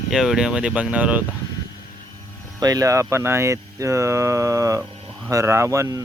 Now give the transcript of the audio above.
या व्हिडिओमध्ये बघणार आहोत. पहिलं आपण आहेत रावण.